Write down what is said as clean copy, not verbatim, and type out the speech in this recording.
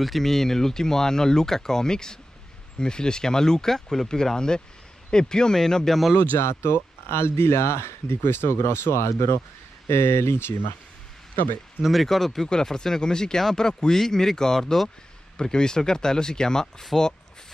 Nell'ultimo anno al Lucca Comics. Mio figlio si chiama Luca, quello più grande, e più o meno abbiamo alloggiato al di là di questo grosso albero lì in cima. Vabbè, non mi ricordo più quella frazione come si chiama, però qui mi ricordo, perché ho visto il cartello, si chiama.